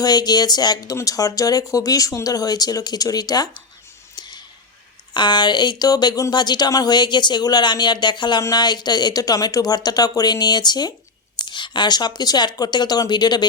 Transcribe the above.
হয়ে গিয়েছে, একদম ঝরঝরে, খুবই সুন্দর হয়েছিল খিচুড়িটা। আর এই তো বেগুন ভাজিটা আমার হয়ে গেছে, এগুলো আর আমি আর দেখালাম না। এই তো টমেটো ভর্তাটাও করে নিয়েছি। আর সব কিছু অ্যাড করতে গেলে তখন ভিডিওটা।